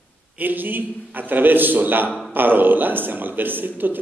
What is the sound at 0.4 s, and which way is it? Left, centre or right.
A man's voice, right.